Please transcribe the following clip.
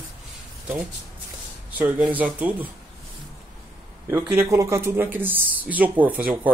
Então, se organizar tudo. Eu queria colocar tudo naqueles isopor, fazer o